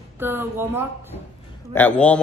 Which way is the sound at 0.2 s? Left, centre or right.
Centre.